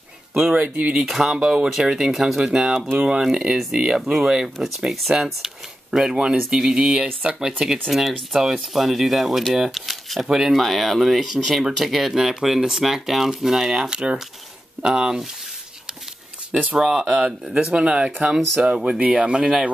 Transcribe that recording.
Blu-ray DVD combo, which everything comes with now. Blue one is the Blu-ray, which makes sense. Red one is DVD. I stuck my tickets in there because it's always fun to do that with you. I put in my Elimination Chamber ticket, and then I put in the SmackDown from the night after. This Raw, this one comes with the Monday Night